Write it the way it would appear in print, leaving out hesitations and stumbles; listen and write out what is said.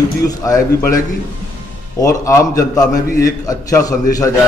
उस आय भी बढ़ेगी और आम जनता में भी एक अच्छा संदेशा जाएगा।